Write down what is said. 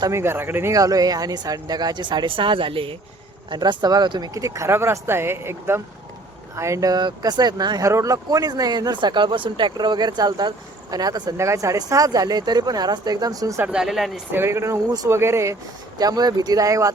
आता मी घराकडे निघालो आहे आणि संध्याकाळचे 6:30 झाले आणि रस्ता बघा तुम्ही, किती खराब रस्ता आहे एकदम. अँड कसं आहेत ना, ह्या रोडला कोणीच नाही येणार. सकाळपासून ट्रॅक्टर वगैरे चालतात आणि आता संध्याकाळी 6:30 झाले तरी पण हा रस्ता एकदम सुनसाट झालेला आहे आणि सगळीकडे ऊस वगैरे आहे. त्यामुळे भीतीदायक.